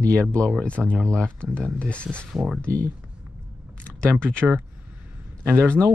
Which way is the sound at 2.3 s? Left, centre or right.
Centre.